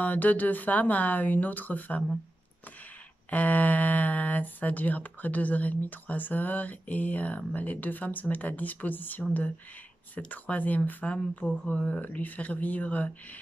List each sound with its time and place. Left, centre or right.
0.0 s speech: left
3.3 s speech: left